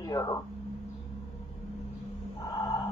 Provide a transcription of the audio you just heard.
Biliyorum.